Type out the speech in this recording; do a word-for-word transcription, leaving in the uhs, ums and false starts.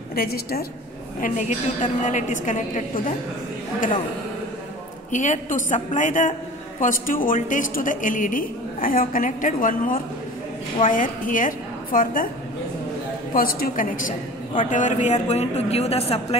Resistor and negative terminal it is connected to the ground. Here to supply the positive voltage to the L E D, I have connected one more wire here for the positive connection. Whatever we are going to give the supply.